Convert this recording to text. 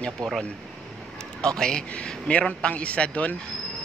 Nyo po ron. Okay, meron pang isa doon.